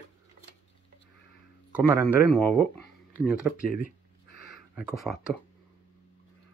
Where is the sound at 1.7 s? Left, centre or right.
Centre.